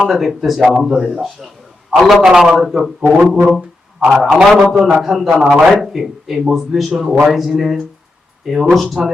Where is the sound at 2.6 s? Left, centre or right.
Centre.